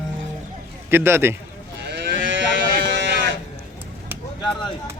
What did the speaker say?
किती ते?